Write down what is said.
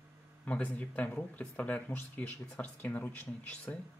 Магазин VIPTime.ru представляет мужские швейцарские наручные часы.